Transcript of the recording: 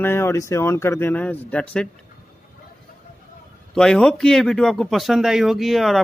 है और इसे ऑन कर देना है, that's it. तो I hope कि ये वीडियो आपको पसंद आई होगी और।